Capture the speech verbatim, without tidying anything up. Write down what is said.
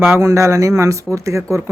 బాగుండాలని మనస్ఫూర్తిగా కోరుకుంటున్నాను.